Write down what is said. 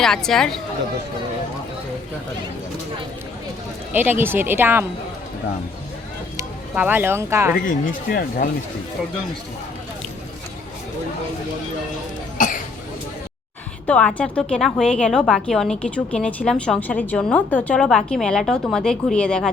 আচার। এটা কিসের? এটা আম। দাম। বাবা, লঙ্কা। এটা কি মিষ্টি না ঝাল মিষ্টি? মিষ্টি। তো আচার তো কেনা হয়ে গেল, বাকি অনেক কিছু কিনেছিলাম সংসারের জন্য। তো চলো বাকি মেলাটাও তোমাদের ঘুরিয়ে দেখা।